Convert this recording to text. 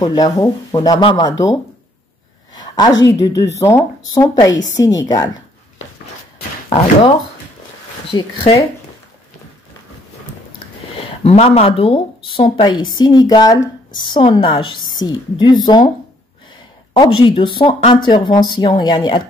له هنا Mamadou, âgé de 2 ans, son pays Sénégal. Alors, j'écris Mamadou, son pays Sénégal, son âge c'est 2 ans, objet de son intervention يعني.